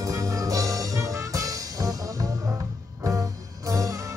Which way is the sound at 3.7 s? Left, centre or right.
Right.